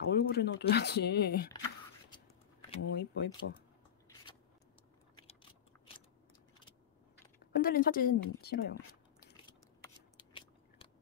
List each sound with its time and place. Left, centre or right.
0.1 s speech: left
2.8 s speech: left
5.2 s a sound: centre
7.5 s a woman's voice: left
10.1 s scissors: centre